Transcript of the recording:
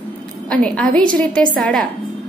અને આવી જ રીતે શાળા.